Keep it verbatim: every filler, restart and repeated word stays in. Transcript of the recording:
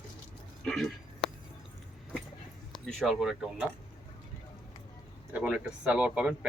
বিশাল বড় একটা ওড়না এবং একটা সালোয়ার পাবেন।